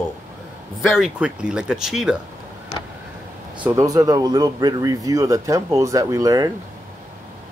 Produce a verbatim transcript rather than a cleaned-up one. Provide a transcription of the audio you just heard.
Very quickly, like a cheetah. So those are the little bit of review of the tempos that we learned.